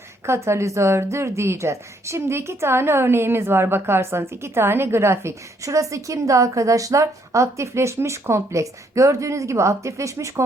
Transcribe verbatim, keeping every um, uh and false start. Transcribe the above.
Katalizördür diyeceğiz. Şimdi iki tane örneğimiz var bakarsanız. İki tane grafik. Şurası kimdi arkadaşlar? Aktifleşmiş kompleks. Gördüğünüz gibi aktifleşmiş kompleks.